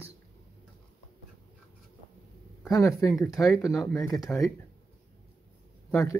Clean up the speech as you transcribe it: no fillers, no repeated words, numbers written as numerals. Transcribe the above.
Kind of finger tight, but not mega tight. In fact,